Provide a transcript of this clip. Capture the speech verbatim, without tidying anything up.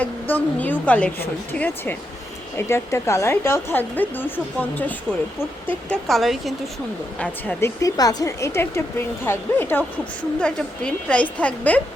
একদম new collection, ঠিক আছে? এটা একটা কালার, এটাও থাকবে দুশো পঞ্চাশ করে। প্রত্যেকটা কালারই কিন্তু সুন্দর। আচ্ছা, দেখতেই পাচ্ছেন এটা একটা প্রিন্ট থাকবে, এটাও খুব সুন্দর একটা প্রিন্ট, প্রাইস থাকবে।